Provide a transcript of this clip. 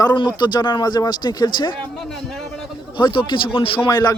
দারুণ উত্তেজনার মাঝে ম্যাচটি খেলছে, হয়তো কিছুক্ষণ সময় লাগবে।